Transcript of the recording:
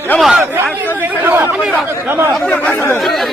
ஏமா? ஏமா?